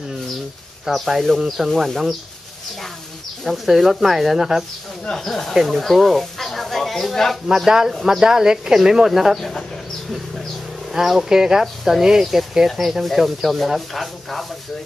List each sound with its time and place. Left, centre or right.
0.8 s speech: centre
3.4 s speech: centre
5.1 s speech: centre
5.5 s a sound: centre
7.5 s speech: centre
9.4 s speech: centre
10.9 s speech: centre